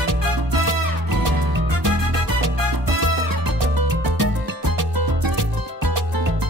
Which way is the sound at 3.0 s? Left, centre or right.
Right.